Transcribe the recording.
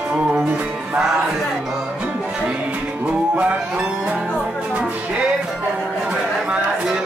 Grove, my little Shady Grove, I know. Shady Grove, my little.